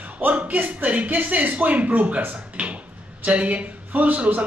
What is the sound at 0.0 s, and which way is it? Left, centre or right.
A man's voice, right.